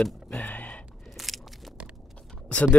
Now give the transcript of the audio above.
So